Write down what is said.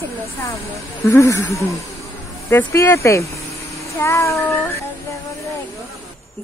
Los amo. Despídete. Chao. Nos vemos luego.